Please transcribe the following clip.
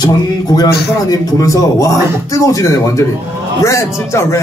전 공연 하나님 보면서 와, 막 뜨거워지네 완전히. 랩 진짜 랩.